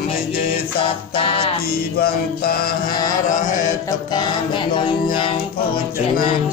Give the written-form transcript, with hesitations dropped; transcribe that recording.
Ye sattā jīvantāhārahetukā manuññaṃ bhojanaṃ.